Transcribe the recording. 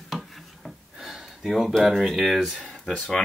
The old battery is this one.